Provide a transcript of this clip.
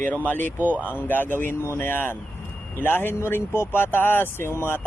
Pero mali po ang gagawin mo na yan. Hilahin mo rin po pataas yung mga